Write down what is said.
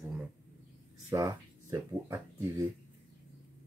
Vous-même. Ça, c'est pour activer.